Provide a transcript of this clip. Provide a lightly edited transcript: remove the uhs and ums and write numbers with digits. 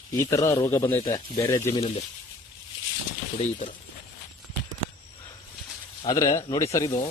ಈ ತರ ರೋಗ ಬಂದೈತೆ ಬೇರೆ ಜಮೀನಲ್ಲಿ ನೋಡಿ ಈ ತರ. ಆದ್ರೆ ನೋಡಿ ಸರ್, ಇದು.